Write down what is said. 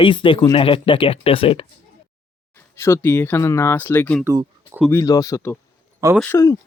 Size দেখুন এক একটা ক্যাকটাসের। সত্যি এখানে না আসলে কিন্তু খুবই লস হতো। অবশ্যই।